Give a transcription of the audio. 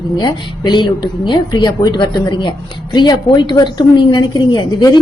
வெளியில விட்டுருக்கீங்க, ஃப்ரீயா போயிட்டு வரட்டுங்கிறீங்க. ஃப்ரீயா போயிட்டு வரட்டும் நீங்க நினைக்கிறீங்க. இந்த வெறி.